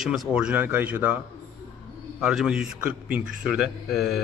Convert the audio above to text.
Kayışımız orijinal kayışı daha. Aracımız 140 bin küsürde.